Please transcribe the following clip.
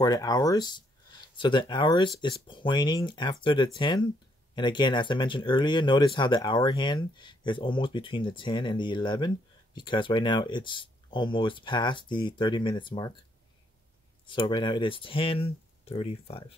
For the hours, so the hours is pointing after the 10. And again, as I mentioned earlier, notice how the hour hand is almost between the 10 and the 11, because right now it's almost past the 30 minutes mark. So right now it is 10:35.